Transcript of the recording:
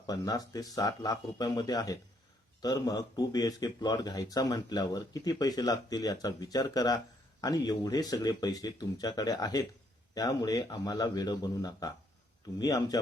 50 ते 60 लाख रुपयामध्ये आहेत. तर मग 2 BHK plot घ्यायचा म्हटल्यावर किती पैसे लागतील याचा विचार करा. आणि एवढे सगळे पैसे तुमच्याकडे आहेत, त्यामुळे आम्हाला वेडं बनवू नका. तुम्ही आमच्या.